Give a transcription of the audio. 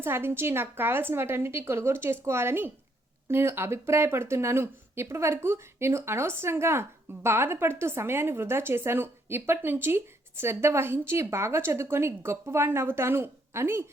సాధించి నాకు కావాల్సిన వాటన్నిటి కొనుగోలు చేసుకోవాలని నేను అభిప్రాయపడుతున్నాను. ఇప్పటి వరకు నేను అనవసరంగా బాధపడుతూ సమయాన్ని వృధా చేశాను. ఇప్పటి నుంచి శ్రద్ధ వహించి బాగా చదువుకొని గొప్పవాడిని అవుతాను అని.